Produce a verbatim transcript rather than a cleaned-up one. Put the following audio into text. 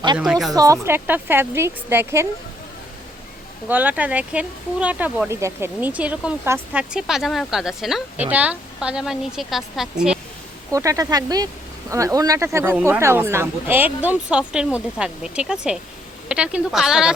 এত সফট একটা ফ্যাব্রিক্স দেখেন, গলাটা দেখেন, পুরাটা বডি দেখেন, নিচে এরকম কাজ থাকছে, পাজামায়ও কাজ আছে না? এটা পাজামার নিচে কাজ থাকছে, কোটাটা থাকবে, ওড়নাটা থাকবে কোটা ওড়না, একদম সফটের মধ্যে থাকবে, ঠিক আছে? এটার কিন্তু কালার।